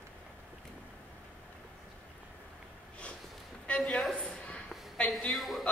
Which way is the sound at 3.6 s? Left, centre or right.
Centre.